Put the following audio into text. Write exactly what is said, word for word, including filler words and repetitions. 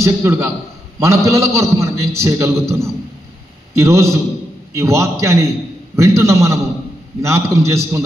అభిషక్తుడుగా మన పిల్లల కొరకు మనం ఏం చేయగలుగుతున్నాం? ఈరోజు ఈ వాక్యాన్ని వింటున్న మనము జ్ఞాపకం చేసుకుందాం.